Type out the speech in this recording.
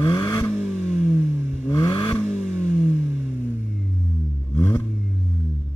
(no speech)